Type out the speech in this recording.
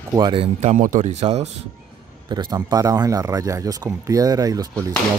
40 motorizados, pero están parados en la raya, ellos con piedra y los policías.